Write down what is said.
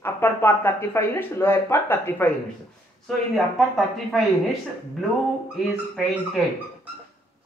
Upper part 35 units, lower part 35 units. So in the upper 35 units, blue is painted.